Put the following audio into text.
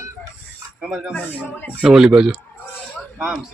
ઓલી બાજુ. આમ.